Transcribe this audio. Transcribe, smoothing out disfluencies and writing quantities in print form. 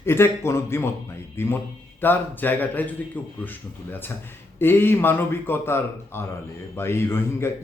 এটা কোনো দ্বিমত নাই। দ্বিমতটার জায়গাটায় যদি কেউ প্রশ্ন তুলে, আচ্ছা এই মানবিকতার আড়ালে বা এই রোহিঙ্গা